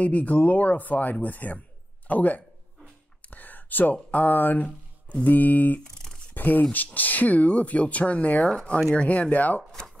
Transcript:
Be glorified with him. Okay. So on the page 2, if you'll turn there on your handout.